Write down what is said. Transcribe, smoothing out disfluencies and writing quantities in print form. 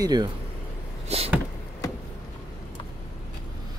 Video.